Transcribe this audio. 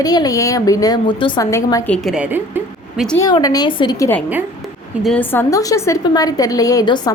தெரியலையே அப்படின்னு முத்து சந்தேகமாக கேட்குறாரு. விஜயா உடனே சிரிக்கிறாங்க. இது சந்தோஷ சிரிப்பு மாதிரி தெரியலையே, ஏதோ.